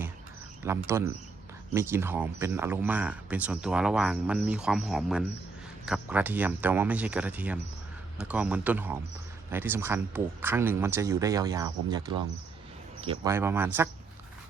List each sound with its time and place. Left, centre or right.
0.6 s speech: centre
13.3 s speech: centre